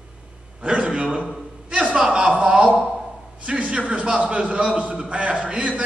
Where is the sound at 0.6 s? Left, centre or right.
Right.